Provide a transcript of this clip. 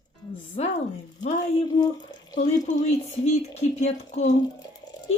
Заливаємо липовий цвіт кип'ятком.